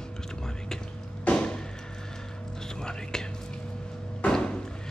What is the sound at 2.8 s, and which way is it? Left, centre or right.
Whispering, centre.